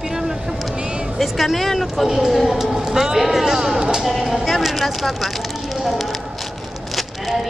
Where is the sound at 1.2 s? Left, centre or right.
Centre.